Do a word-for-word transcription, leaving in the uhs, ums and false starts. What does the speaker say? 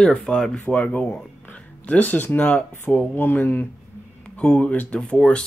Clarify before I go on. This is not for a woman who is divorced.